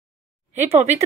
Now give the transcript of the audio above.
ଏହି ପବିତ୍ର।